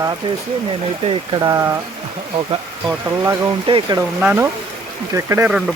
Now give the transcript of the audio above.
ఆపేసి నేనైతే ఇక్కడ ఒక హోటల్ లాగా ఉంటే ఇక్కడ ఉన్నాను. ఇంకెక్కడే రెండు.